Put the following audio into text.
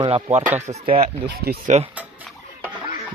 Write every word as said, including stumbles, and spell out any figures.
La poarta să stea deschisă.